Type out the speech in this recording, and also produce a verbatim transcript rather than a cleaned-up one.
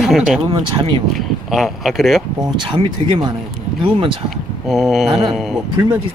한번 잡으면 잠이 와. 아, 아 그래요? 어, 잠이 되게 많아요. 그냥 누우면 자. 어... 나는 뭐 불면증.